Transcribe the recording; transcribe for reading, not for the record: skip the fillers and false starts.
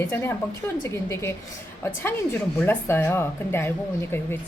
예전에 한번 키운 적이 있는데 이게 창인 줄은 몰랐어요. 근데 알고 보니까 이게